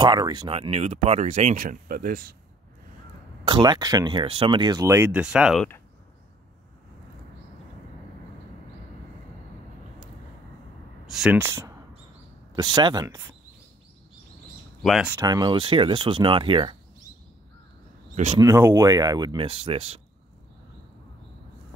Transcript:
Pottery's not new, the pottery's ancient, but this collection here, somebody has laid this out since the 7th. Last time I was here, this was not here. There's no way I would miss this.